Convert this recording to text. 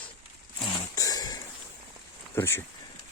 От. До речі,